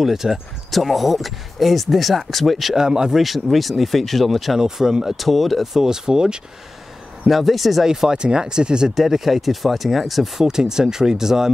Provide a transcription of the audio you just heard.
It a tomahawk, is this axe, which I've recently featured on the channel from Tord at Thor's Forge. Now this is a fighting axe. It is a dedicated fighting axe of 14th century design.